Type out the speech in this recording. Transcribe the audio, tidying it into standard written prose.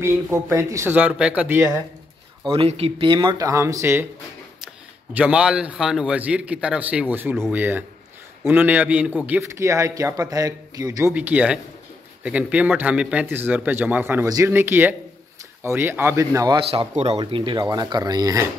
भी इनको 35,000 रुपये का दिया है और इनकी पेमेंट हमसे जमाल खान वज़ीर की तरफ से वसूल हुए हैं। उन्होंने अभी इनको गिफ्ट किया है, क्या पता है कि जो भी किया है, लेकिन पेमेंट हमें 35,000 रुपये जमाल खान वज़ीर ने की है और ये आबिद नवाज़ साहब को रावलपिंडी रवाना कर रहे हैं।